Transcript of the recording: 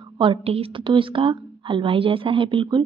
और टेस्ट तो इसका हलवाई जैसा है बिल्कुल।